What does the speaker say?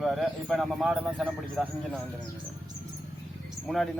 இப்போ நம்ம மாடெல்லாம் செனை பிடிக்குதா? இங்கே நான் வந்துருங்க முன்னாடி.